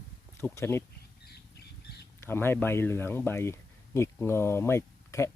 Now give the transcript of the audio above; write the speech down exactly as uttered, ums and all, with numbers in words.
ทุกชนิด ทำให้ใบเหลืองใบหงิกงอไม่แคะ